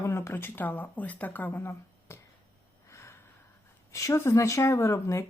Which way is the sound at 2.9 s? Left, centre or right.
Left.